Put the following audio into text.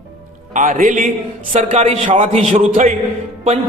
આ રેલી સરકારી શાળાથી શરૂ થઈ.